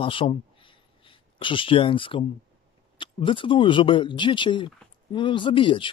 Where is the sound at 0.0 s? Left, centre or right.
Left.